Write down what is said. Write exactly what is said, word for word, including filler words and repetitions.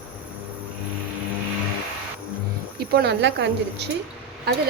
இப்போ நல்லா காஞ்சிருச்சு. அதில்.